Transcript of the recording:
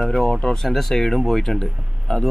ഒരു ഓട്ടോറിക്ഷന്റെ സൈഡും പോയിട്ടുണ്ട്. അത്.